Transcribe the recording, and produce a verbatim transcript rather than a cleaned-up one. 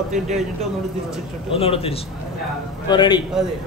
പത്ത് മിനിറ്റ് കഴിഞ്ഞിട്ട് ഒന്നുകൂടി തിരിച്ചിട്ടിട്ട് ഒന്നുകൂടെ തിരിച്ചു. ഇപ്പോൾ റെഡി. അതെ.